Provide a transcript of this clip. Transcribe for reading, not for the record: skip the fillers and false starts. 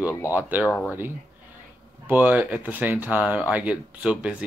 A lot there already, but at the same time, I get so busy.